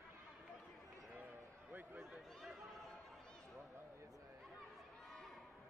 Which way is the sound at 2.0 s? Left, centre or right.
Centre.